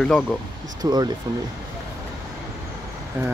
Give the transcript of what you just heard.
Lago. It's too early for me.